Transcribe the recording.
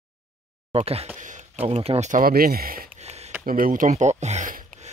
Coca a uno che non stava bene, ne ho bevuto un po'.